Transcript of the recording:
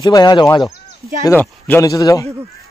भाई यहाँ जाओ, वहाँ जाओ, इधर जाओ, नीचे से जाओ।